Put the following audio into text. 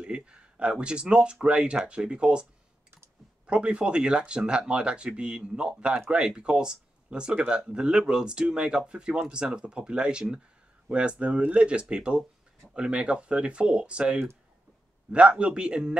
Which is not great, actually, because probably for the election that might actually be not that great, because let's look at that. The Liberals do make up 51% of the population, whereas the religious people only make up 34. So that will be a